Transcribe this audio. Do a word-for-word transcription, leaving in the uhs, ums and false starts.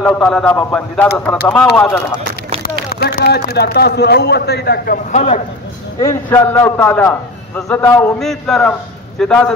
الله تعالی دا به بند، دا د سره زما وعده ده، ځکه چې دا تاسو راووتئ دا کم خلک ان شاء الله تعالی، نو زه دا امید لرم چې دا.